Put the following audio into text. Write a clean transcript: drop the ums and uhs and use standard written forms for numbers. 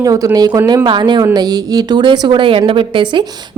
అవుతున్నాయి, కొన్ని ఏం బాగానే ఉన్నాయి. ఈ 2 డేస్ కూడా ఎండబెట్టేసి.